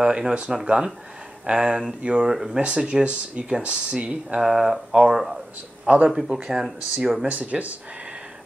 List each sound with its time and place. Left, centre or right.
0.0 s speech: centre
2.2 s speech: centre
4.4 s speech: centre
5.9 s speech: right
6.2 s speech: centre
7.2 s speech: right